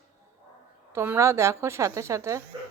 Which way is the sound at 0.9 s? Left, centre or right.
Centre.